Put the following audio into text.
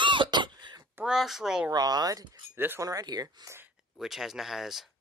Brushroll rod, this one right here, which now has